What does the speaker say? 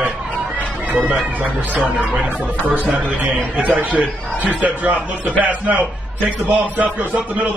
Quarterback is under center, waiting for the first snap of the game. It's actually a two-step drop, looks to pass, no. Takes the ball himself, goes up the middle.